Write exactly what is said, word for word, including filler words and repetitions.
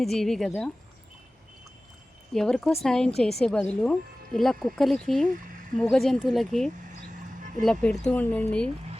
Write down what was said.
జీవి కదా. ఎవరికో సాయం చేసే బదులు ఇలా కుక్కలకి, మూగ జంతువులకి ఇలా పెడుతూ ఉండండి.